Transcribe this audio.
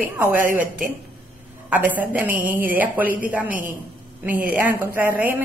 Me voy a divertir. A pesar de mis ideas políticas, mis ideas en contra del régimen.